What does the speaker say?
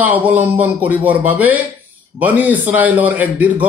অৱলম্বন কৰিবৰ বাবে বনি ইছৰাইলৰ এক দীৰ্ঘ।